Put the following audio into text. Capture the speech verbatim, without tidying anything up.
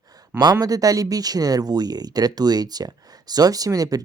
Мама дедалі більше нервує й дратується, зовсім не.